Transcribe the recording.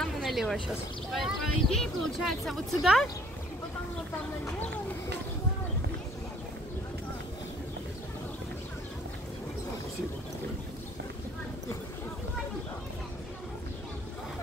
Мы налево сейчас. По идее, получается, вот сюда, и потом вот там налево.